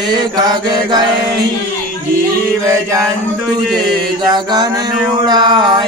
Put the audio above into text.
खग गए जीव जंतु जे गगन उड़ाए।